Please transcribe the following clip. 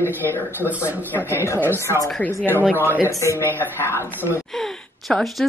Indicator to the Clinton campaign of just how crazy. I'm like, wrong that they may have had. Some of Josh just